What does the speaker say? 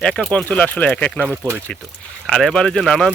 এক এক অঞ্চলে আসলে এক এক নামে পরিচিত। আর এবারে যে নানা